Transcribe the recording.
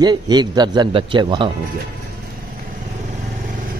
एक दर्जन बच्चे वहाँ होंगे।